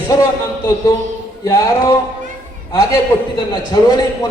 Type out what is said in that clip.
ಹೆಸರು ಅನ್ನಂಥದ್ದು ಯಾರೋ ಹಾಗೆ ಕೊಟ್ಟಿದ್ದಲ್ಲ, ಚಳವಳಿ ಮೂಲಕ.